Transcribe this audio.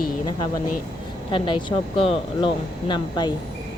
4 นะคะ วันนี้ท่านใดชอบก็ลองนำไป